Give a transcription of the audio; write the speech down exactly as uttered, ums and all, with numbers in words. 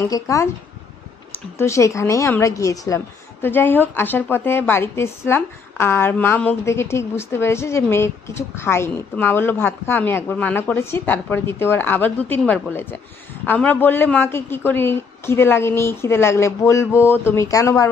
ব্যাংকে কাজ, তো সেইখানেই আমরা গিয়েছিলাম। তো যাই হোক, আসার পথে বাড়িতে এসেছিলাম, আর মা মুখ দেখে ঠিক বুঝতে পেরেছে যে মেয়ে কিছু খায়নি। তো মা বললো ভাত খা, আমি একবার মানা করেছি, তারপরে দ্বিতীয়বার আবার দু তিনবার বলেছে। আমরা বললে মাকে কি করি, খিদে লাগেনি, খিদে লাগলে বলবো, তুমি কেন বারবার।